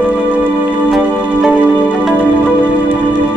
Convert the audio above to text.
(no speech)